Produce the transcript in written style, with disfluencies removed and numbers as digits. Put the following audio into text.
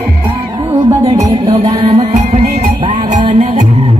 બાપુ બગડે તો ગામ ફફડે 52.